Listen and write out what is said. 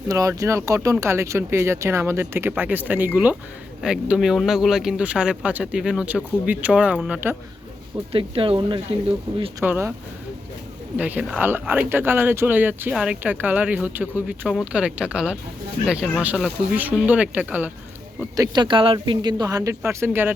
আপনারা original cotton collection পেয়ে যাচ্ছেন আমাদের থেকে পাকিস্তানিগুলো। একদমই ওড়নাগুলো কিন্তু 5.5 হাত, ইভেন হচ্ছে খুবই চড়া ওড়নাটা, প্রত্যেকটা ওড়নার কিন্তু খুবই চড়া। দেখেন আরেকটা কালারে চলে যাচ্ছি, আরেকটা কালারই হচ্ছে খুবই চমৎকার একটা কালার। দেখেন মাশাআল্লাহ খুবই সুন্দর একটা কালার। প্রত্যেকটা কালার প্রিন্ট কিন্তু 100% গ্যারান্টি।